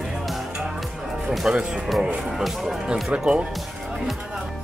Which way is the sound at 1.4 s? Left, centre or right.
Centre.